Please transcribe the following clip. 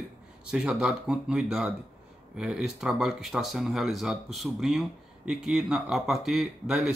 Seja dado continuidade esse trabalho que está sendo realizado por Sobrinho e que a partir da eleição.